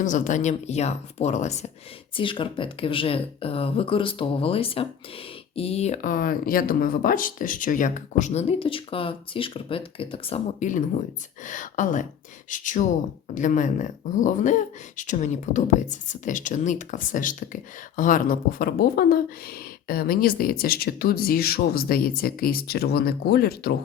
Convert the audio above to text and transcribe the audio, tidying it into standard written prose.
Завданням я впоралася. Ці шкарпетки вже використовувалися, і я думаю, ви бачите, що як і кожна ниточка, ці шкарпетки так само пілінгуються. Але що для мене головне, що мені подобається, це те, що нитка все ж таки гарно пофарбована. Мені здається, що тут зійшов, здається, якийсь червоний колір трохи.